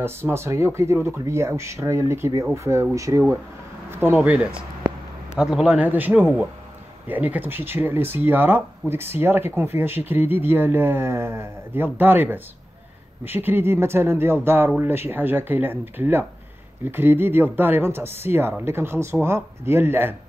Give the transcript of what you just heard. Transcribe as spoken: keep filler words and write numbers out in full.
السماسريه وكيديروا دوك البياعه والشرايه اللي كيبيعوا ويشريو في الطوموبيلات. هذا ال plan هذا شنو هو؟ يعني كتمشي تشري عليه سيارة، وديك السيارة كيكون فيها شي كريدي ديال ديال الضريبات، ماشي كريدي مثلا ديال دار ولا شي حاجة كاينه عندك، لا، الكريدي ديال الضريبة نتاع السيارة اللي كنخلصوها ديال العام.